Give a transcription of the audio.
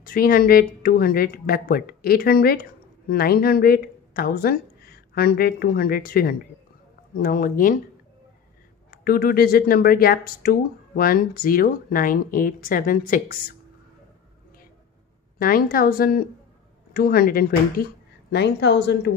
300, 200, backward, 800, 900, 1000, 100, 200, 300. Now again 2 2-digit number gaps, 2, 1, 0, 9, 8, 7, 6. 9,220, 9,200.